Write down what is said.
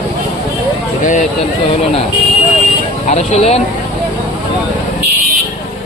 এটা তাহলে তো হলো না। 250 নেন।